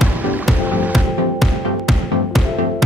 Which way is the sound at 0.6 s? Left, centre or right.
Right.